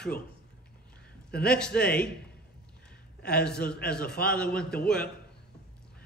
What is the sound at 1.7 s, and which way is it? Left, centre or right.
Speech, left.